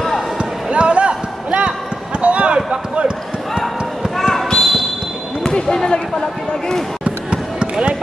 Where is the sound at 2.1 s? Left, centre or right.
Right.